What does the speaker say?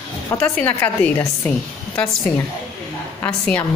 Bota assim na cadeira, assim. Bota assim, ó. Assim a mão.